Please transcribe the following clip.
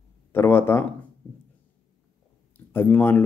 తర్వాత అభిమానులు.